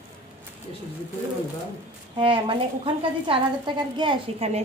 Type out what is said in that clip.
হ্যাঁ, মানে ওখানকার যে 4000 টাকার গ্যাস, এখানে।